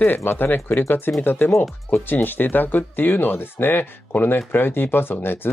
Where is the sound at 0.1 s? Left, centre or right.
Left.